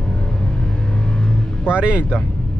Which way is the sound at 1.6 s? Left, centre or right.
Right.